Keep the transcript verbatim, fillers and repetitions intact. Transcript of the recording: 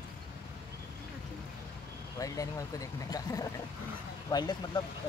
Wild animal को देखने का। वाइल्डनेस मतलब।